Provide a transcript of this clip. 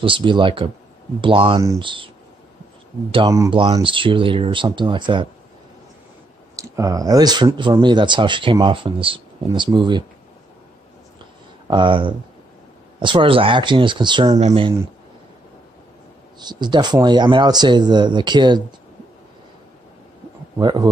Supposed to be like a blonde, dumb blonde cheerleader or something like that. At least for me, that's how she came off in this movie. As far as the acting is concerned, I mean, it's definitely, I mean, I would say the kid, who